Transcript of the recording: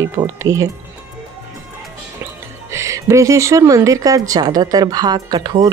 मूर्ति है। बृहदेश्वर मंदिर का ज़्यादातर भाग कठोर